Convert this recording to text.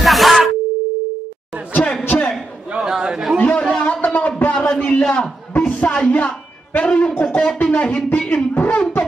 Check, check. Yo, lahat ng mga bara nila, Bisaya. Pero yung kukote na hindi impronto.